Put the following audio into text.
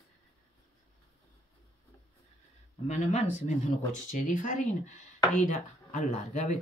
A mano a mano si mettono cocce di farina e da allarga.